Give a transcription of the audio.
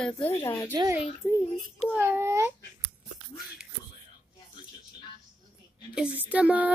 The Raja 3 Squad. Is the.